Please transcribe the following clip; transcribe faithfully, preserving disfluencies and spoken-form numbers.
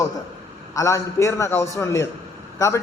అవుతారు. అలాంటి పేరు నాకు అవసరం లేదు. కాబట్టి.